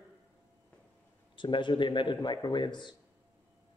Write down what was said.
to measure the emitted microwaves.